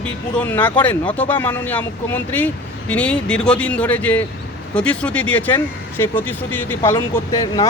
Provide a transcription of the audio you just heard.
পূরণ না করেন অথবা মাননীয় মুখ্যমন্ত্রী তিনি দীর্ঘদিন ধরে যে প্রতিশ্রুতি দিয়েছেন সেই প্রতিশ্রুতি যদি পালন করতে না।